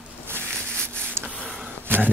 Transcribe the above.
That